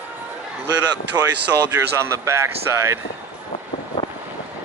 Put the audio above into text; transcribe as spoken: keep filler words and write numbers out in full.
Lit up toy soldiers on the backside.